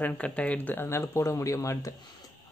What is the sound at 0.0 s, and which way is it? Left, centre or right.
Speech, centre.